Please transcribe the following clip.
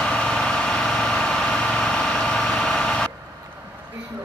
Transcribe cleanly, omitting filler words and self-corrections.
Vishnu.